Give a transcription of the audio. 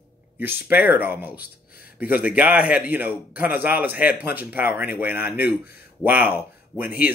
You're spared almost. Because the guy had, you know, Canizales had punching power anyway, and I knew, wow, when